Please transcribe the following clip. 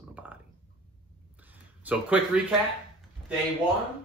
In the body. So quick recap, day one.